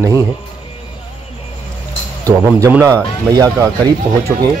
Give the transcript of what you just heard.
नहीं है। तो अब हम जमुना मैया का करीब पहुंच चुके हैं।